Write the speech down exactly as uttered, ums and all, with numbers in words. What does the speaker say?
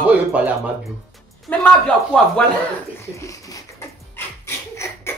Moi, je veux parler à Mabio. Mais Mabio à quoi, voilà.